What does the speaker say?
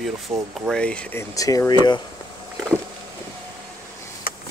Beautiful gray interior.